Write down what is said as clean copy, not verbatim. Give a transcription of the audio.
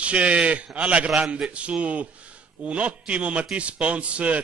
Vince alla grande su un ottimo Matisse Pons.